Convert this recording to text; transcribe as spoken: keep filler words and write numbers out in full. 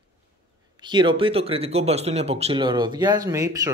Χειροποίητο κρητικό μπαστούνι από ξύλο ροδιάς με ύψος.